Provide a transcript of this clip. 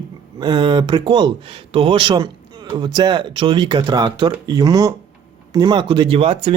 Прикол того, що це чоловіка трактор, йому нема куди діватися.